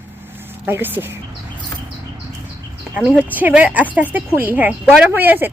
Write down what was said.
বাইর করছি। আমি হচ্ছে এবার আস্তে আস্তে খুলি। হ্যাঁ, গরম হয়ে আছে।